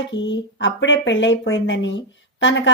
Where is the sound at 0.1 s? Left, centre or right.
Left.